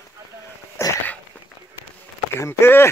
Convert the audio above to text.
Gampe.